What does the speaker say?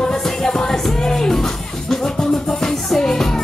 Wanna see, I wanna see. You're up on the fucking sea.